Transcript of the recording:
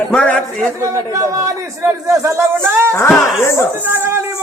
మరి చల్లకుండా. ఏందో?